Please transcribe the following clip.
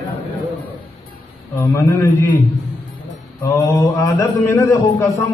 مننه جی. او عادت مې نه دی، خو قسم.